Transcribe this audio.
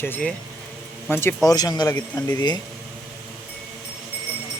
వచ్చేసి మంచి పౌరుషం గల గిత్త అండి ఇది.